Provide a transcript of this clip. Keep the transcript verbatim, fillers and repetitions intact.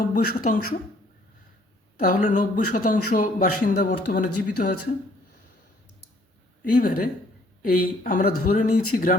নব্বই শতাংশ। তাহলে নব্বই শতাংশ বাসিন্দা বর্তমানে জীবিত আছে। এইবারে এই আমরা ধরে নিয়েছি গ্রাম।